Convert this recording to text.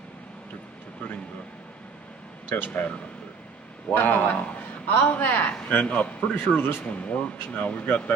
to putting the test pattern up there. Wow. All that. And I'm pretty sure this one works. Now we've got